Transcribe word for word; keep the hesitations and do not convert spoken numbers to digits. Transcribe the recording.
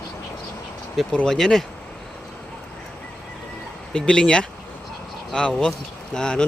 May puruan yan eh. Bigbiling niya? Ah, oo. Na ano.